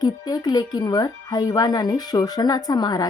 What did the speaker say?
कित्येक लेकींवर हैवानाने शोषणाचा मारा.